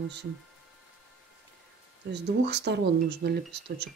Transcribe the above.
То есть с двух сторон нужно лепесточек.